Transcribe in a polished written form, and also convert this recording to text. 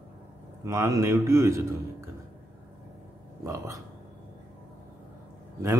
মা নেউটি হয়েছে তুমি এখানে। বাবা।